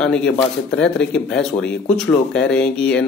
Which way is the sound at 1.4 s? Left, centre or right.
Centre.